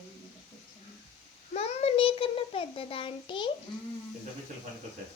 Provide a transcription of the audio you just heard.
మమ్మ నీకన్నా పెద్దదా ఆంటీ? చింతపిచ్చలు పనికొస్తాయి.